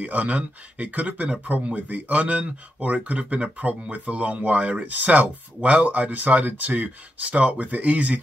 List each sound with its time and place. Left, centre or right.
0.0 s speech: right
7.2 s speech: right